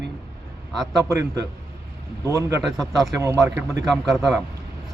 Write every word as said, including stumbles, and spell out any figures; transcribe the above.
आतापर्यंत दोन गटाची सत्ता असल्यामुळे मार्केटमध्ये काम करताना.